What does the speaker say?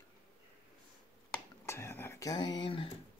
Tear that again.